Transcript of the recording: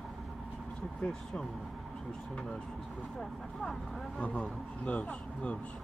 Jak ja ściągnę? Czy już ściągnąłeś wszystko? Tak, mam, ale Aha, dobrze, dobrze.